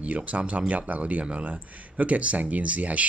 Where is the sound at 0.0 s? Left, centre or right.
Right.